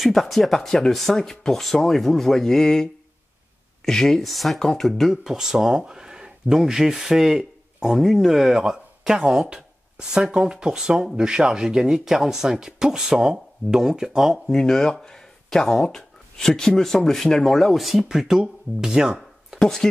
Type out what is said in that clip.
Je suis parti à partir de 5% et vous le voyez, j'ai 52%. Donc j'ai fait en 1h40 50% de charge. J'ai gagné 45% donc en 1h40, ce qui me semble finalement là aussi plutôt bien. Pour ce qui est